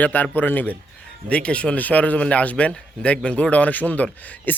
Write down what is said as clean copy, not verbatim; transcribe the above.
তারপরে নেবেন, দেখে শুনে সরজমিনে আসবেন, দেখবেন গরুটা অনেক সুন্দর।